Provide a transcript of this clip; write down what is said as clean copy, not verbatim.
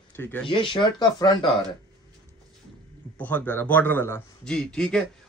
ठीक है। ये शर्ट का फ्रंट आ रहा है, बहुत प्यारा बॉर्डर वाला। जी ठीक है।